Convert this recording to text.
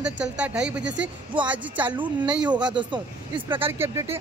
अंदर चलता है 2:30 बजे से, वो आज चालू नहीं होगा दोस्तों। इस प्रकार की अपडेट है।